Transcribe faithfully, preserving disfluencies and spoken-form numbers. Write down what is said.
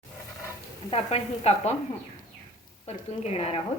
आता आपण ही कापं परतून घेणार आहोत.